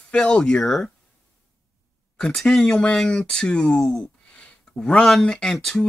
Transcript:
Failure, continuing to run into